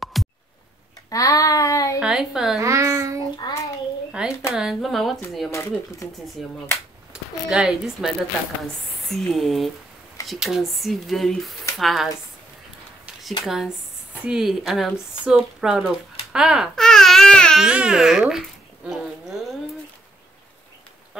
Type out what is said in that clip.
Hi. Hi, fans. Hi. Hi, fans. Mama, what is in your mouth? Don't be putting things in your mouth. Guy, this my daughter can see. Eh? She can see very fast. She can see, and I'm so proud of her. You know.